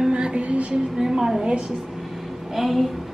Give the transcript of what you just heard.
My lashes and my lashes and.